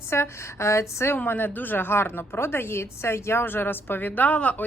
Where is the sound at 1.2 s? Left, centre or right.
Left.